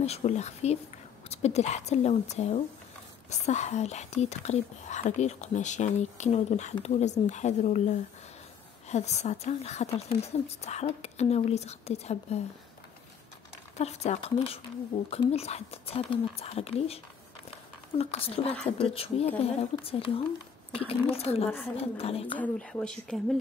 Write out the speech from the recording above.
القماش ولا خفيف وتبدل حتى اللون تاعو، بصح الحديد قريب حرق لي القماش، يعني كي نعودو نحدو لازم نحاذروا هذا الساتان لخاطر ثم تتحرق. أنا وليت غطيتها بطرف تاع قماش وكملت حددتها باه ما تحرقليش، ونقصت له حتى برد شوية باه عاودت عليهم كي كملت خلاص بهذه الطريقة. هذو الحواشي كامل.